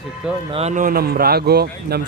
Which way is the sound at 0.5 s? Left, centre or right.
Right.